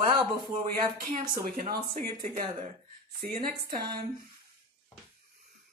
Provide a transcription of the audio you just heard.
Before we have camp so we can all sing it together. See you next time.